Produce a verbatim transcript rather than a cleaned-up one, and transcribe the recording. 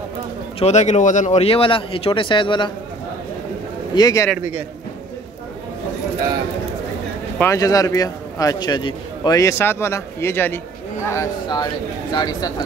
चौदह किलो वज़न। और ये वाला, ये छोटे साइज़ वाला, ये क्या रेट बिके? पाँच हज़ार रुपया। अच्छा जी। और ये साथ वाला, ये जाली? साढ़े साढ़े सात।